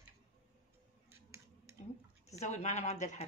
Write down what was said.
تزود معانا معدل الحرق.